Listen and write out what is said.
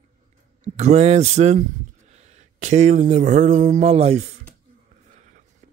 Grandson, Kayla, never heard of him in my life.